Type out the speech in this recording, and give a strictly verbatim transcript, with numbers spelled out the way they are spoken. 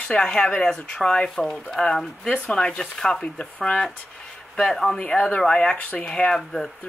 Actually, I have it as a trifold. Um, this one I just copied the front, but on the other I actually have the